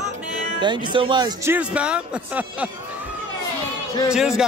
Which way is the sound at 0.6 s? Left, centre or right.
Centre.